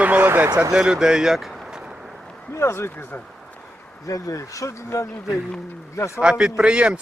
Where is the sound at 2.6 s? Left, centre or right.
Left.